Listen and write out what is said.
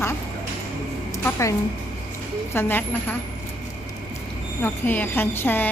ก็เป็น snack นะคะ โอเค can share.